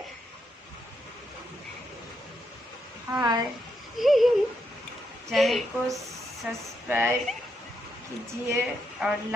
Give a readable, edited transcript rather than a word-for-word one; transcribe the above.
हाय, channel को subscribe कीजिए और।